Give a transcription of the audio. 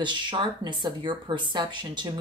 The sharpness of your perception to